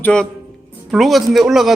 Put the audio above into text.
저 블로그 같은 데 올라가.